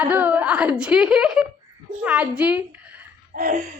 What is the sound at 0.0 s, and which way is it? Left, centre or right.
A woman's voice, centre.